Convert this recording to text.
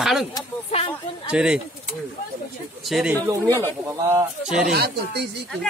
Chia đi. Chia đi. Chia đi.